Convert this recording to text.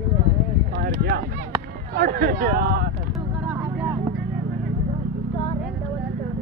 बाहर गया। अरे यार।